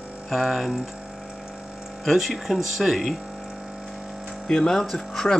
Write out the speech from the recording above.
And as you can see, the amount of crema